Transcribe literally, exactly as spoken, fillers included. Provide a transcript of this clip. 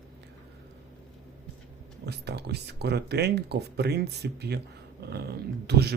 Ось так ось коротенько, в принципі, дуже.